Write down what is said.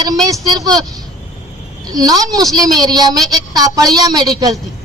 में सिर्फ non Muslim area में एक तापड़िया मेडिकल थी।